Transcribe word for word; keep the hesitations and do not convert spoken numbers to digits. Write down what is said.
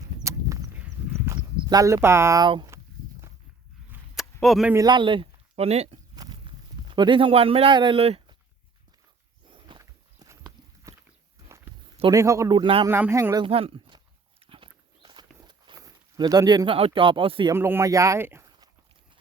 ลั่นหรือเปล่า โอ้ไม่มีลั่นเลย วันนี้ วันนี้ทั้งวันไม่ได้อะไรเลย ตรงนี้เขาก็ดูดน้ำน้ำแห้งแล้วทุกท่าน เดี๋ยวตอนเย็นเขาเอาจอบเอาเสียมลงมาย้าย